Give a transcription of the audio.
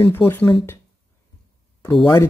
Reinforcement provided.